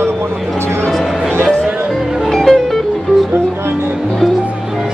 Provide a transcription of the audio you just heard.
The one with the twos and the V's. There's a guy named.